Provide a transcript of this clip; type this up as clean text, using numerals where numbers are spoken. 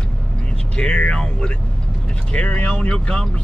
Just carry on with it. Just carry on your conversation.